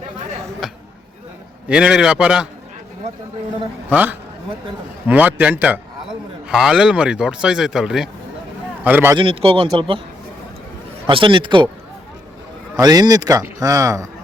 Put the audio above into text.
ಏನು ಹೇಳಿರಿ ವ್ಯಾಪಾರ? ಹಾಂ, 38. ಹಾಲಲ್ಲಿ ಮರಿ, ದೊಡ್ಡ ಸೈಜ್ ಐತಲ್ರಿ. ಅದ್ರ ಬಾಜು ನಿಂತ್ಕೋಗ ಒಂದು ಸ್ವಲ್ಪ ಅಷ್ಟೇ ನಿಂತ್ಕೋ, ಅದು ಹಿಂದೆ ನಿಂತ್ಕ. ಹಾಂ.